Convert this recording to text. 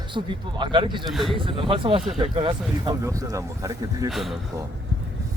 수 비법 안 가르쳐 주는데 여기서는 말씀하셔도 될 것 같습니다. 비법이 없어서 뭐 가르쳐 드릴 건 없고.